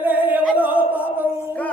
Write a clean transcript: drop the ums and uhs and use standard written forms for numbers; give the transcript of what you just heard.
ఎవరో పాపం.